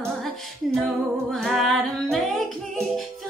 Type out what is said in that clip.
Know how to make me feel.